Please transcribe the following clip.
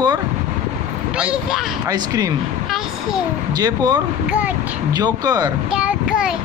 For ice cream. J for joker.